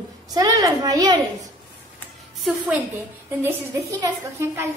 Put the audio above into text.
Solo los mayores. Su fuente, donde sus vecinos cogían calderos.